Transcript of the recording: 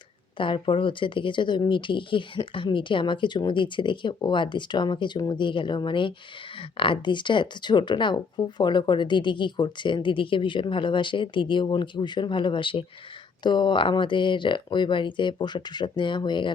তারপর হচ্ছে দেখেছো তো মিঠি আমাকে চুমু দিচ্ছে দেখে ও আদিশটাও আমাকে চুমু দিয়ে গেল। মানে আদিশটা এত ছোটো না, ও খুব ফলো করে দিদি কী করছে, দিদিকে ভীষণ ভালোবাসে, দিদিও বোনকে ভীষণ ভালোবাসে। তো আমাদের ওই বাড়িতে প্রসাদ টসাদ নেওয়া হয়ে গেল।